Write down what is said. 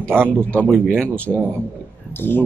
Está muy bien, o sea, muy